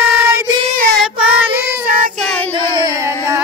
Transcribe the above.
लगाइदिए पनि सकिने।